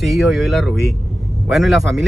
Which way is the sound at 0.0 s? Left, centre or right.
Centre.